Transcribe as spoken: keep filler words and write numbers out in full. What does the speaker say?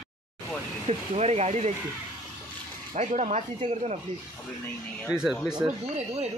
तुम्हारी गाड़ी देख के। भाई, थोड़ा मास्क नीचे कर दो ना प्लीज। अबे नहीं नहीं। Please sir, please sir. दूर है, दूर है।